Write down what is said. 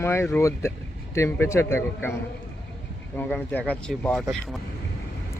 সময় রোদ টেম্পারেচার দেখো কেমন, তোমাকে আমি দেখাচ্ছি 12টার সময়।